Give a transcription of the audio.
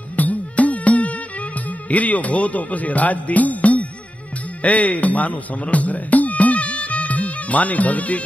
હિરિયો ભો તો પછી રાત દી એ માનું સ્મરણ કરે, માની ભક્તિ.